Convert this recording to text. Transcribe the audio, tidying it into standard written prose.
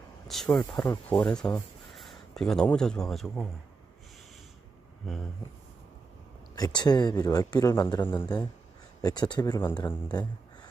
7월, 8월, 9월 해서 비가 너무 자주 와가지고 액체 비료, 액비를 만들었는데, 액체 퇴비를 만들었는데.